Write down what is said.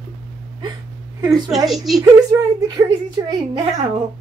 Who's riding the crazy train now?